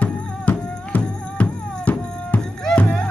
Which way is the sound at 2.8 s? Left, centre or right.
Centre.